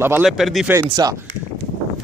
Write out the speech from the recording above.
La palla è per difensa.